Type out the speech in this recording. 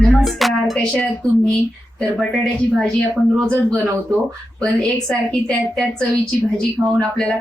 नमस्कार, कशा आहात तुम्ही? तर बटाट्याची भाजी आपण रोजच बनवतो, पण एकसारखी त्या त्या चवीची भाजी खाऊन आपल्याला.